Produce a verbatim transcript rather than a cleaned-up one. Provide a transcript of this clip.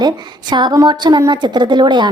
ശാപമോക്ഷം എന്ന ചിത്രത്തിലൂടെയാണ്.